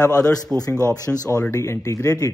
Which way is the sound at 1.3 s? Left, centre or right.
Left.